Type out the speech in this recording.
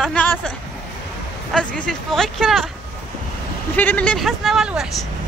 Nniɣ-as azgi si tfuɣ ikra. Lfilm lli الحسنة والوحش.